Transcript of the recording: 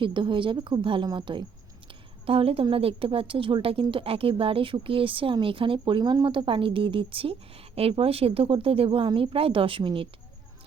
সিদ্ধ হয়ে যাবে খুব ভালো মতোই। তাহলে তোমরা দেখতে পাচ্ছ ঝোলটা কিন্তু একেবারে শুকিয়ে এসছে। আমি এখানে পরিমাণ মতো পানি দিয়ে দিচ্ছি। এরপরে সেদ্ধ করতে দেবো আমি প্রায় 10 মিনিট।